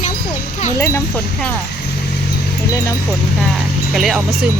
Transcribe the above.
น้ำฝนค่ะ หนูเล่นน้ำฝนค่ะ หนูเล่นน้ำฝนค่ะ ก็เลยเอามาซื้อ